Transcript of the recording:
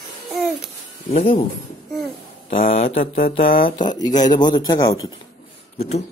न गाबू? ता ता ता ता ता, ये गाय बहुत अच्छा गाओ तू बिट्टू।